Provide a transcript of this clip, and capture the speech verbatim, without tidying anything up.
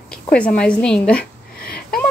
Que coisa mais linda! É uma